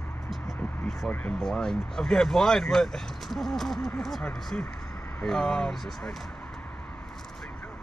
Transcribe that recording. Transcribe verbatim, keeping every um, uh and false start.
Be fucking blind. I'm getting blind, but it's hard to see. Here, you wanna Um, use this light?